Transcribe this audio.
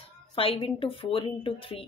5 into 4 into 3.